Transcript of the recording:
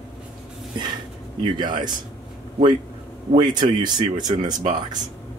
You guys, wait, wait till you see what's in this box.